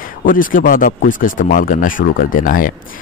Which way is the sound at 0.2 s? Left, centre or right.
Left.